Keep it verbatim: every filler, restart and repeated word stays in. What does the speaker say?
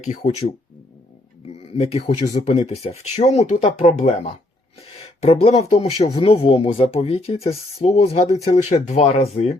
Якій хочу, на якій хочу зупинитися. В чому тут проблема? Проблема в тому, що в Новому Заповіті це слово згадується лише два рази.